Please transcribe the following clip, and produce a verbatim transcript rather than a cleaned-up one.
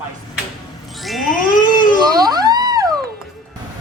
Wow!